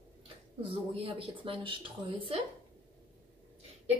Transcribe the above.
So, hier habe ich jetzt meine Streusel. Ihr